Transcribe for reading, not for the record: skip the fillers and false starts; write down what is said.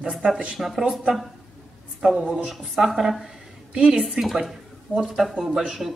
Достаточно просто столовую ложку сахара пересыпать вот в такую большую